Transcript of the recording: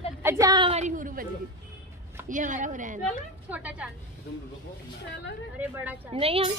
अच्छा हमारी हुरू बज गई, ये हमारा हुरैन। छोटा चांद। अरे बड़ा चांद। नहीं हम।